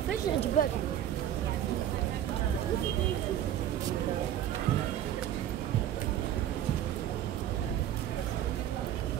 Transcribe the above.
فاش عجبتني.